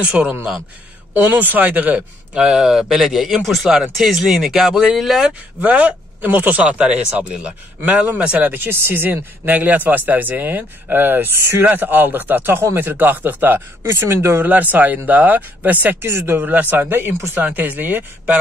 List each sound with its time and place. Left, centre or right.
0.0 s speech: centre
5.6 s speech: centre
8.5 s speech: right